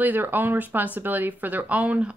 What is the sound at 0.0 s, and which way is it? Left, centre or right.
Speech, right.